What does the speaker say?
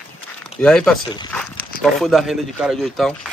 E aí, parceiro? Qual foi da renda de cara de oitão?